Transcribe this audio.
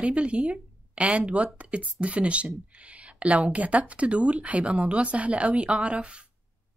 Here and what its definition. لو كتبت دول هيبقى موضوع سهل قوي اعرف.